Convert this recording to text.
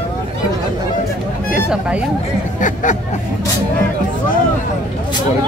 Sí, son bayú.